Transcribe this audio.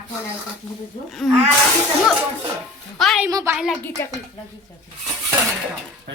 આ એમાં બાય લાગી ચકલી. લગી ચકલી.